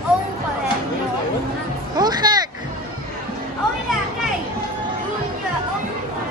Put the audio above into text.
Ogen hebben. Hoe gek! Oh ja, kijk. Hoe je ogen.